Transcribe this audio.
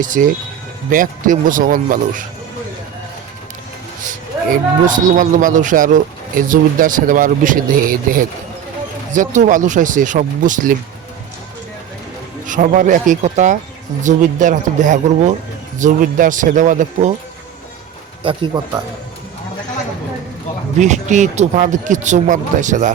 ব্যক্তি মুসলমান মানুষ, এই মুসলমান মানুষ আরো এই জমিদার সিনেমা আরো বেশি দেখে। দেখেন যত মানুষ আছে সব মুসলিম, সবার একই কথা, জমিদার হাতে দেখা করব, জমিদার সিনেমা দেখবো, একই কথা। বৃষ্টি তুফান কিচ্ছু মানতেছে না।